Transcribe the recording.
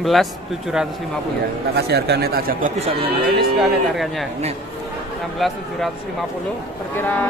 16.750. Ya, kita kasih harga net aja, bagus soalnya, Mas. Ini sudah net harganya. Net. 16.750, perkira.